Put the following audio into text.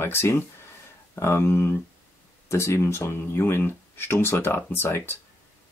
Mal gesehen, das eben so einen jungen Sturmsoldaten zeigt.